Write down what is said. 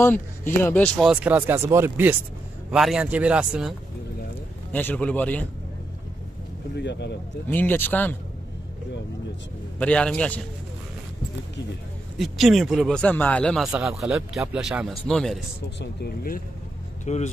25% kraskasi bor, best. Variantga berasizmi? Beriladi. Necha puli bor ekan? Puliga qarabdi. 1000ga chiqadimi? Yo'q, 1000ga chiqmaydi. 1,5gacha. 2ga. 2000 puli bo'lsa, mayli, maslahat qilib gaplashamiz. Nomeringiz? 94 400.